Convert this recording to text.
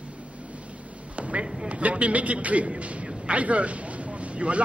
Let me make it clear. Either you allow